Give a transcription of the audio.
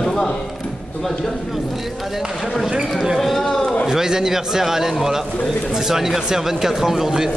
Thomas, dis-leur. Joyeux anniversaire à Alain, voilà. C'est son anniversaire, 24 ans aujourd'hui.